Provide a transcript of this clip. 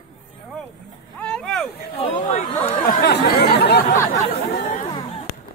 Oh my God.